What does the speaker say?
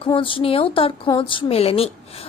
খোঁজ নিয়েও তার খোঁজ মেলেনি।